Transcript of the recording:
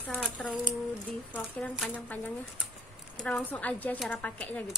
Terlalu di vlogin yang panjang-panjangnya. Kita langsung aja cara pakainya gitu.